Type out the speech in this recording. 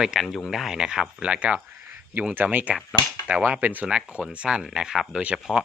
วยกันยุงได้นะครับ แล้วก็ ยุงจะไม่กัดเนาะแต่ว่าเป็นสุนัขขนสั้นนะครับ โดยเฉพาะ